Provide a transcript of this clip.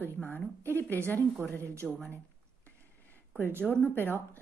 Di mano e riprese a rincorrere il giovane. Quel giorno però.